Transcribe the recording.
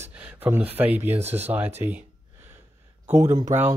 From the Fabian Society. Gordon Brown.